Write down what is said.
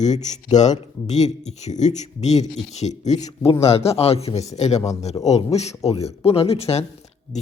3, 4, 1, 2, 3, 1, 2, 3. Bunlar da A kümesinin elemanları olmuş oluyor. Buna lütfen